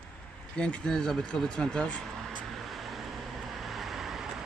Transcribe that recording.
Piękny, zabytkowy cmentarz.